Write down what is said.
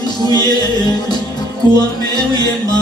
Cu el, cu al meu e.